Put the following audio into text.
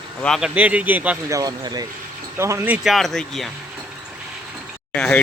હવે આગળ બે જગ્યાએ પાછું જવાનું, એટલે ત્રણ નહીં ચાર થઈ ગયા.